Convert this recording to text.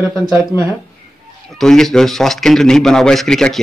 मेरे पंचायत में है। तो ये स्वास्थ्य केंद्र नहीं बना हुआ, इसके लिए क्या किया?